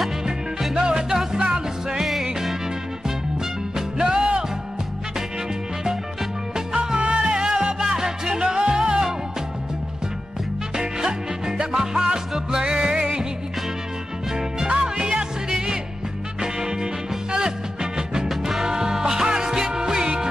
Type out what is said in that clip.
You know it don't sound the same. No. I want everybody to know that my heart's to blame. Oh, yes it is. Now listen, my heart is getting weak.